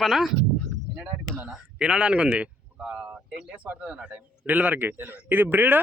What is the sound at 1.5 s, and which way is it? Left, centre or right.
Speech, centre.